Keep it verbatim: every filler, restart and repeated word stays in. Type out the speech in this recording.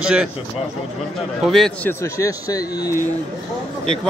Że powiedzcie coś jeszcze i jak